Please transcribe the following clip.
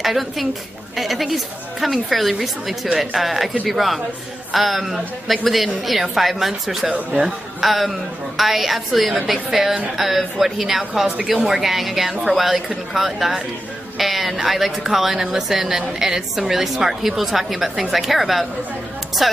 I think he's coming fairly recently to it. I could be wrong. Like within, 5 months or so. Yeah. I absolutely am a big fan of what he now calls the Gillmor Gang again. For a while he couldn't call it that. And I like to call in and listen, and it's some really smart people talking about things I care about. So I